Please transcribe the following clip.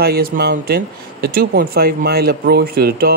Highest mountain, the 2.5-mile approach to the top.